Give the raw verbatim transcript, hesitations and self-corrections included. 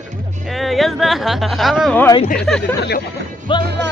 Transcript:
ए yes दा। आमा हो होइन। बल्ल।